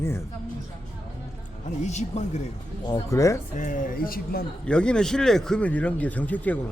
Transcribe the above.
아니, 이 집만 그래요. 어, 그래? 예, 이 집만. 여기는 실내 금연 이런 게 정책적으로.